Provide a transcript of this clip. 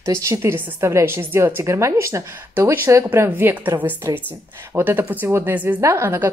То есть четыре составляющие сделайте гармонично, то вы человеку прям вектор выстроите. Вот эта путеводная звезда, она как